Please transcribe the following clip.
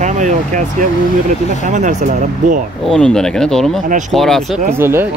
Hamma yoq kaska, umumiy qilib hamma narsalari bor. 10 undan ekan, to'g'rimi? Ana shu Qorasi, qizili.